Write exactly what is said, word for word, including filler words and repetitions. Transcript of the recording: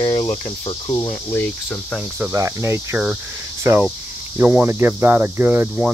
Looking for coolant leaks and things of that nature. So you'll want to give that a good one.